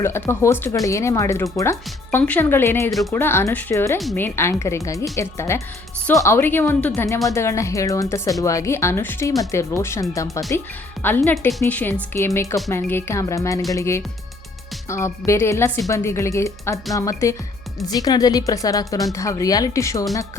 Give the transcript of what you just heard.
ಅಥವಾ ಹೋಸ್ಟ್ಗಳು ಏನೇ ಮಾಡಿದರೂ ಕೂಡ, ಫಂಕ್ಷನ್ಗಳು ಏನೇ ಇದ್ರೂ ಕೂಡ ಅನುಶ್ರೀ ಅವರೇ ಮೇನ್ ಆ್ಯಂಕರಿಂಗ್ ಆಗಿ ಇರ್ತಾರೆ. ಸೊ ಅವರಿಗೆ ಒಂದು ಧನ್ಯವಾದಗಳನ್ನ ಹೇಳುವಂಥ ಸಲುವಾಗಿ ಅನುಶ್ರೀ ಮತ್ತು ರೋಷನ್ ದಂಪತಿ ಅಲ್ಲಿನ ಟೆಕ್ನಿಷಿಯನ್ಸ್ಗೆ, ಮೇಕಪ್ ಮ್ಯಾನ್ಗೆ, ಕ್ಯಾಮ್ರಾಮ್ಯಾನ್ಗಳಿಗೆ, ಬೇರೆ ಎಲ್ಲ ಸಿಬ್ಬಂದಿಗಳಿಗೆ ಮತ್ತು ಜೀ ಕನ್ನಡದಲ್ಲಿ ಪ್ರಸಾರ ಆಗ್ತಿರುವಂತಹ ರಿಯಾಲಿಟಿ ಶೋನ.